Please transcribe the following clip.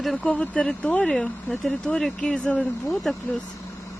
Будинкову територію, на територію Київзеленбуда плюс.